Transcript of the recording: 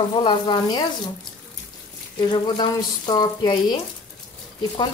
Eu vou lavar mesmo. Eu já vou dar um stop aí. E quando